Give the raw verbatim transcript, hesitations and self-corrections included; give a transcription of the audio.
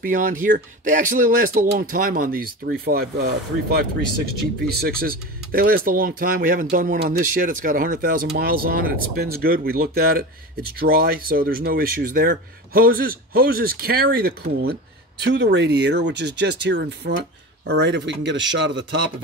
Beyond here. They actually last a long time on these three five, uh, three five three six G P sixes. They last a long time. We haven't done one on this yet. It's got a hundred thousand miles on it. It spins good. We looked at it. It's dry, so there's no issues there. Hoses. Hoses carry the coolant to the radiator, which is just here in front. All right, if we can get a shot of the top of it.